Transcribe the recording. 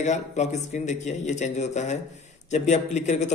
Lock screen देखिए ये change होता है। जब भी आप क्लिक करेंगे तो।